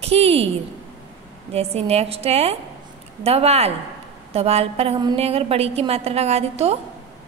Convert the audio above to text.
खीर। जैसे नेक्स्ट है दवाल। दवाल पर हमने अगर बड़ी की मात्रा लगा दी तो?